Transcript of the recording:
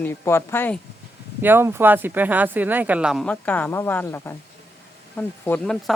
นี่ปลอดภัย เดี๋ยวว่าสิไปหาซื้อในกะหล่ำมากามาหว่านแล้วค่ะ มันฝนมันเซา